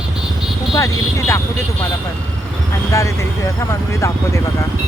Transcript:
खूप भारी आहे. मी ती दाखवते तुम्हाला पण. अंधार आहे तरी सुद्धा. थांबा, मी दाखवते बघा.